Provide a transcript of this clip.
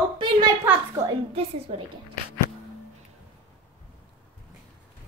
Open my popsicle, and this is what I get.